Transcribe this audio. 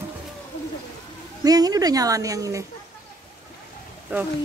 Nih yang ini udah nyala nih yang ini. Tuh.